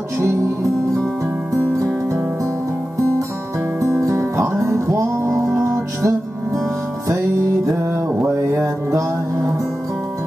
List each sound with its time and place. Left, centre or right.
3.8 s music: right
8.2 s music: right